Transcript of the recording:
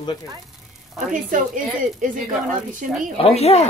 Okay, so is it going up the chimney? Oh yeah.